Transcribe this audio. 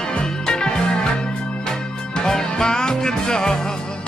On my guitar.